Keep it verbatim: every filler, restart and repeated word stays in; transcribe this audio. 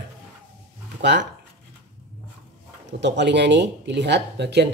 Buka tutup olinya ini, dilihat bagian.